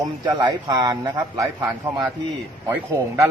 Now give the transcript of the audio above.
มจะไหลผ่านนะครับ ไหลผ่านเข้ามาที่หอยโข่งด้าน